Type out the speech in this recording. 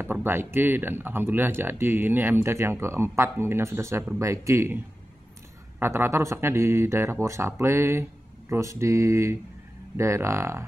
Perbaiki dan alhamdulillah jadi. Ini MDEC yang keempat mungkin yang sudah saya perbaiki. Rata-rata rusaknya di daerah power supply, terus di daerah